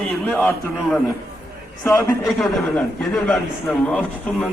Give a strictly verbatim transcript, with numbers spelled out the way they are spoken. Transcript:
yirmi artırılmalı. Sabit ek ödemeler gelir vergisinden muaf tutulmalı.